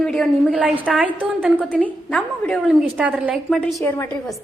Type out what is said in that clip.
Video ನಿಮಗೆಲ್ಲ ಇಷ್ಟ ಆಯಿತು ಅಂತ ಅನ್ಕೋತೀನಿ. ನಮ್ಮ ವಿಡಿಯೋಗಳು ನಿಮ್ಗೆ ಇಷ್ಟ ಆದರೆ ಲೈಕ್ ಮಾಡಿರಿ, ಶೇರ್ ಮಾಡಿರಿ. ಹೊಸ.